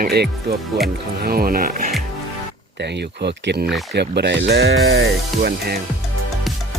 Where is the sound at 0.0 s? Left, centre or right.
Right.